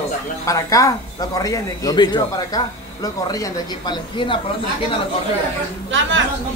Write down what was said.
Para acá, lo corrían de aquí. Los bichos. Iba para acá, lo corrían de aquí. Para la esquina, para la otra esquina lo corrían.